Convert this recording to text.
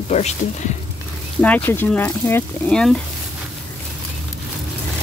Burst of nitrogen right here at the end.